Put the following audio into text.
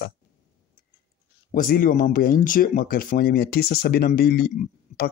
Waziri wa mambo ya nje mwaka 1972 mpaka.